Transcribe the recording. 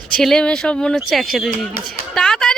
ছেলে মেয়ে সব মনে হচ্ছে একসাথে দিয়ে দিচ্ছে। তাড়াতাড়ি।